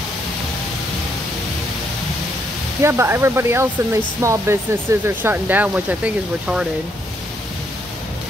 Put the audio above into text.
Yeah, but everybody else in these small businesses are shutting down, which I think is retarded.